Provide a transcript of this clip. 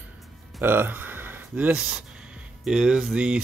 This is the